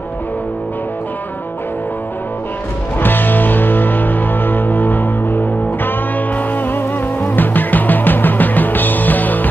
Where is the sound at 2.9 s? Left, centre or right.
Left.